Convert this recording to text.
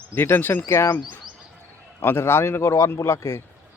Detention camp আমাদের রানীনগর 1 ব্লকে।